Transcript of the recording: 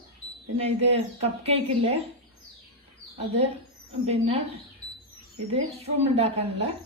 പിന്നെ ഇത് കപ്പ് കേക്കില്ലേ അത്, പിന്നെ ഇത് മഷ്റൂം ഉണ്ടാക്കാനുള്ള.